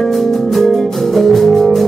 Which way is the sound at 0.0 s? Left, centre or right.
Centre.